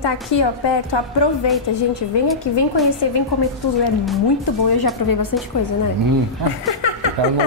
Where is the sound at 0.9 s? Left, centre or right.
Left.